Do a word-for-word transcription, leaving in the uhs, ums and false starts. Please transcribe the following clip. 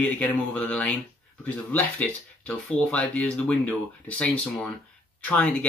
To get him over the line, because they've left it till four or five days of the window to sign someone, trying to get.